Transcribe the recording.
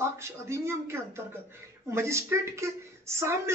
साक्ष्य अधिनियम के अंतर्गत मजिस्ट्रेट के सामने।